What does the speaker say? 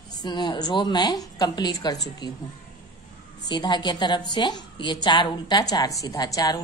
रो मैं कंप्लीट कर चुकी हूँ। सीधा के तरफ से ये 4 उल्टा 4 सीधा, 4।